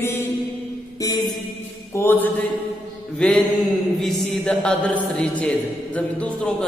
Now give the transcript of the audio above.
Is caused when we see the others riches. जब दूसरों का।